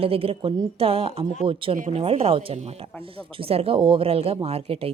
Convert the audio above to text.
దగ్గర కొంత అమ్ముకోవచ్చు అనుకునే వాళ్ళు రావచ్చు అనమాట. చూసారుగా ఓవరాల్గా మార్కెట్.